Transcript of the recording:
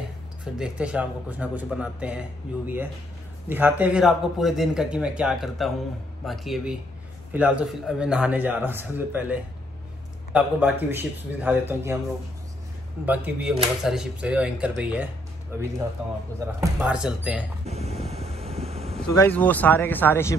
तो फिर देखते हैं शाम को कुछ ना कुछ बनाते हैं, जो भी है दिखाते हैं फिर आपको पूरे दिन का कि मैं क्या करता हूँ। बाकी अभी फ़िलहाल तो मैं नहाने जा रहा हूँ सबसे पहले। आपको बाकी भी शिप्स भी दिखा देता हूँ कि हम लोग बाकी भी ये बहुत सारे शिप्स है, एंकर पे ही है, अभी दिखाता हूँ आपको, ज़रा बाहर चलते हैं। सो गाइस वो सारे के सारे शिप्स।